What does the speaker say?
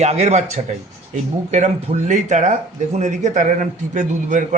আগের বাচ্চাটাই এই বুক এরম ফুললেই তারা দেখুন এদিকে তারা এরম টিপে দুধ বের।